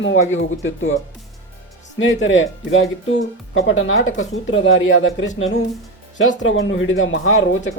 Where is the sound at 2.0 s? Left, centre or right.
Left.